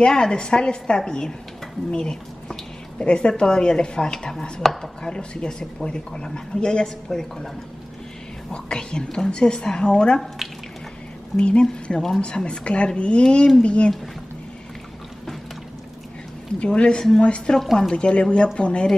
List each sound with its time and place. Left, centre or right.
0.0 s a woman's voice: centre
11.3 s a woman's voice: left
11.9 s a woman's voice: centre
12.4 s a woman's voice: left
16.5 s a woman's voice: left